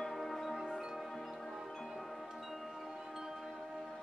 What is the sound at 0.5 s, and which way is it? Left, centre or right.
Wind chime, centre.